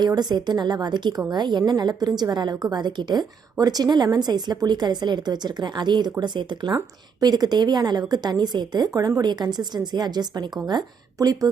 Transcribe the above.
காயோடு சேர்த்து நல்லா வதக்கிக்கோங்க. எண்ணெய் நல்லா பிரிஞ்சு வர அளவுக்கு வதக்கிட்டு ஒரு சின்ன லெமன் சைஸில் புளி கரைசல் எடுத்து வச்சிருக்கிறேன். அதையும் இது கூட சேர்த்துக்கலாம். இப்போ இதுக்கு தேவையான அளவுக்கு தண்ணி சேர்த்து குழம்புடைய கன்சிஸ்டன்சியை அட்ஜஸ்ட் பண்ணிக்கோங்க. புளிப்பு,